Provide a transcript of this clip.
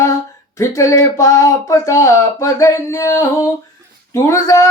फिटले पाप ताप दैन्य हो. तुळजा.